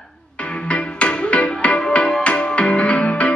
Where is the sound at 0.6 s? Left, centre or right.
Left.